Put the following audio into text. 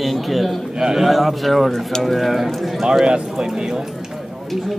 And Kid. Yeah. Opposite order, so yeah. Mario has to play Neil.